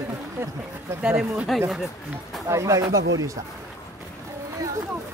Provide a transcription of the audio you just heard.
誰もおらんやろ。あ、今合流した。